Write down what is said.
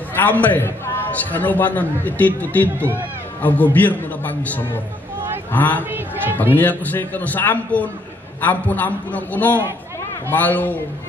Kami, sekanu ba nan i tidtu-tidtu a gobyerno na Bangsamoro. Ha? Sa pangeni aku sa lekanu sa ampun, ampun, ampun aku nu. Malu.